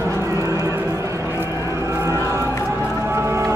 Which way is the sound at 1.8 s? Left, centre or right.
Right.